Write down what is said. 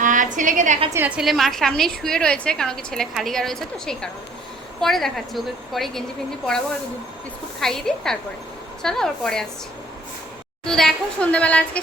আর ছেলেকে দেখাচ্ছি না, ছেলে মার সামনেই শুয়ে রয়েছে, কারণ কি ছেলে খালি গা রয়েছে, তো সেই কারণে পরে দেখাচ্ছি ওকে, পরে গেঞ্জি ফেঞ্জি পরাবো, আগে দুধ বিস্কুট খাইয়ে দিই, তারপরে চলো আবার পরে আসছি। তো দেখো সন্ধ্যাবেলা আজকে।